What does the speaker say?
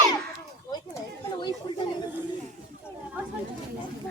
ওই ফুলটা।